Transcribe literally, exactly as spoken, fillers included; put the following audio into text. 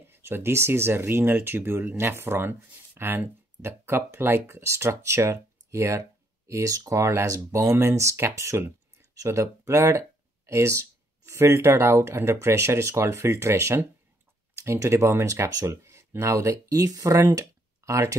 So this is a renal tubule nephron, and the cup-like structure here is called as Bowman's capsule. So the blood is filtered out under pressure, it's called filtration, into the Bowman's capsule. Now the efferent artery.